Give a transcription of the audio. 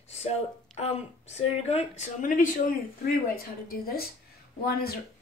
So I'm going to be showing you three ways how to do this. One is